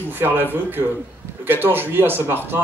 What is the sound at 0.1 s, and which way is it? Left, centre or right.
Speech, right.